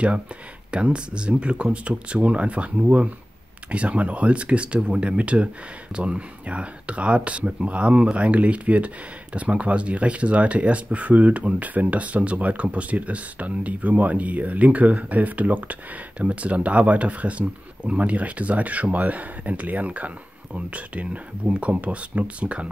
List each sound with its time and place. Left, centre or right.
0.7 s speech: right